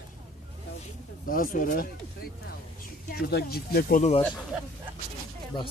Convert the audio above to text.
Daha sonra şurada cikle kolu var. Bak.